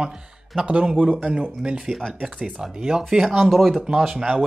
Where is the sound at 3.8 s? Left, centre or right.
Centre.